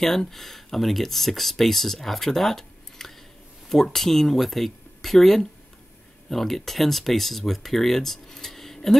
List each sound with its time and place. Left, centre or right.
0.0 s speech: centre